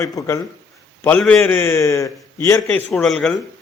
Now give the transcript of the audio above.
அமைப்புகள், பல்வேறு இயற்கை சூழல்கள்.